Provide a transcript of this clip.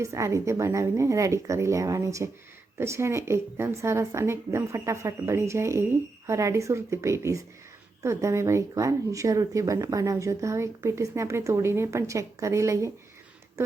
આ રીતે બનાવીને રેડી કરી લેવાની છે. તો છે ને એકદમ સરસ અને એકદમ ફટાફટ બની જાય એવી ફરાળી સુરતી પેટીસ. તો તમે પણ એકવાર જરૂરથી બનાવજો. તો હવે એક પેટીસને આપણે તોડીને પણ ચેક કરી લઈએ. તો.